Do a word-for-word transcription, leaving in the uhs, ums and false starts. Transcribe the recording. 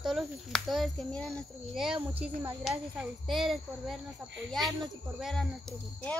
Todos los suscriptores que miran nuestro video, muchísimas gracias a ustedes por vernos, apoyarnos y por ver a nuestro video.